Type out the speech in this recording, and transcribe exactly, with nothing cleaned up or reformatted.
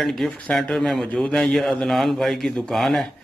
And gift centre में मौजूद हैं। ये अदनान भाई की दुकान है।